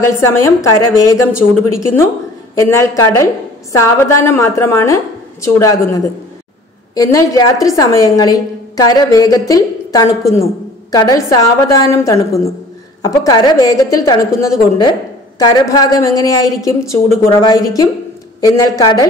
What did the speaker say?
പകൽ സമയം കര വേഗം ചൂടുപിടിക്കുന്നു, എന്നാൽ കടൽ സാവധാനം മാത്രമാണ് ചൂടാകുന്നത്. എന്നാൽ രാത്രി സമയങ്ങളിൽ കര വേഗത്തിൽ തണുക്കുന്നു, കടൽ സാവധാനം തണുക്കുന്നു. അപ്പോൾ കര വേഗത്തിൽ തണുക്കുന്നത് കൊണ്ട് കരഭാഗം എങ്ങനെയായിരിക്കും? ചൂട് കുറവായിരിക്കും. എന്നാൽ കടൽ